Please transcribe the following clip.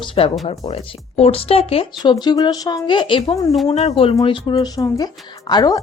ব্যবহার করেছি। ওটসটাকে সবজিগুলোর সঙ্গে এবং নুন আর গোলমরিচ গুঁড়োর সঙ্গে আরও